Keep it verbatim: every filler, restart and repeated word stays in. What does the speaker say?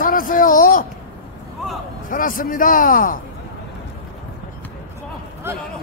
살았어요. 살았습니다.